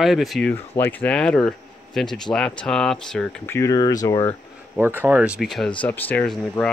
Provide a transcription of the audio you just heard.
If you like that, or vintage laptops or computers or cars, because upstairs in the garage.